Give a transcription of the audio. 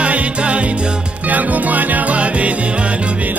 Ita ita yangu mwana wa beni.